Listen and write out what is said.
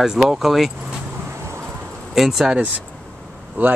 Locally. Inside is like.